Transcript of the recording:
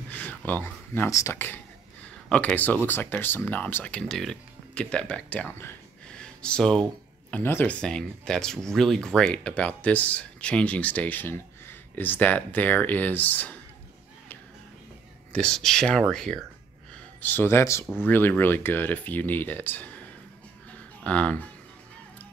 Well, now it's stuck. Okay, so it looks like there's some knobs I can do to get that back down. So another thing that's really great about this changing station is that there is this shower here. So that's really, really good if you need it.